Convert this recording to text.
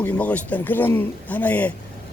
먹을 수 있다는 그런 하나의.